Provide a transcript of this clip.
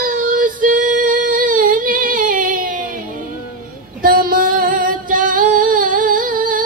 उसने तमाचा।